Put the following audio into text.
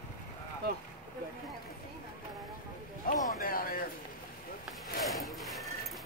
Oh. Come on down here.